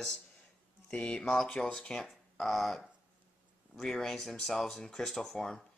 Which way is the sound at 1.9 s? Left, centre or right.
Centre.